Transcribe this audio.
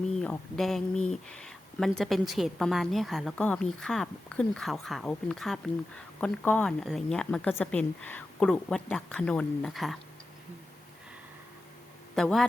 มีออกแดงมี มันจะเป็นเฉดประมาณนี้ค่ะ แล้วก็มีคราบขึ้นขาวๆเป็นคราบเป็นก้อนๆอะไรเงี้ย มันก็จะเป็นกรุวัดดักขนนนะคะ แต่ว่า